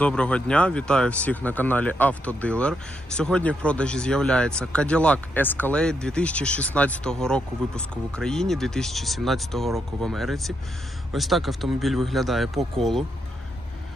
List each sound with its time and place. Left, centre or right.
0.0 s speech: centre